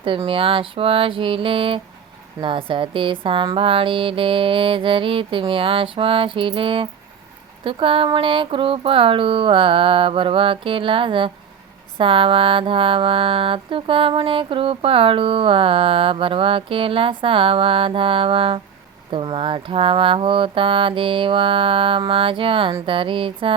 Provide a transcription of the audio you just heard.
तुम्ही आश्वासिले, नसते सांभाळिले जरी तुम्ही आश्वासिले. तुका म्हणे कृपाळुवा बरवा केला सावा धावा. तुका म्हणे कृपाळुवा बरवा केला सावा धावा. तुम्हा ठावा होता देवा माझ्या अंतरीचा.